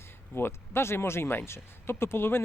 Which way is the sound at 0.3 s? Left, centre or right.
Left.